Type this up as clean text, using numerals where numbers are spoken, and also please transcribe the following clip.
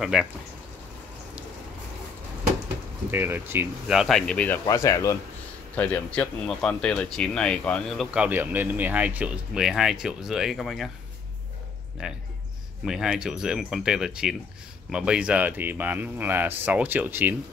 Là đẹp này. TL9 giá thành thì bây giờ quá rẻ luôn. Thời điểm trước mà con TL9 này có những lúc cao điểm lên đến 12 triệu, 12 triệu rưỡi các bác nhé. Đấy, 12 triệu rưỡi một con TL9 mà bây giờ thì bán là 6 triệu 9.